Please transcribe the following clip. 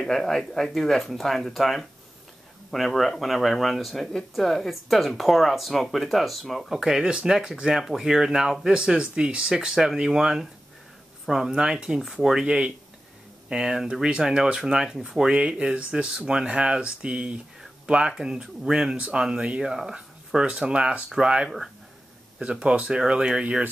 I do that from time to time whenever I run this, and it doesn't pour out smoke, but it does smoke. Okay, this next example here, now this is the 671 from 1948, and the reason I know it's from 1948 is this one has the blackened rims on the first and last driver, as opposed to earlier years.